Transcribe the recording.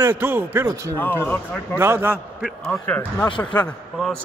Ne, tu, Pirot. Oh, okay. Da. Okay. Naša hrana. Well, I was